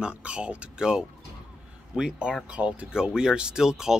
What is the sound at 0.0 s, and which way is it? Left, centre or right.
Speech, centre.